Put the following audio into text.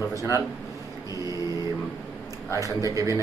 Profesional y hay gente que viene.